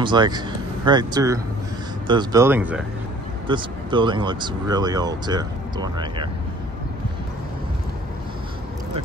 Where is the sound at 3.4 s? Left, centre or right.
Centre.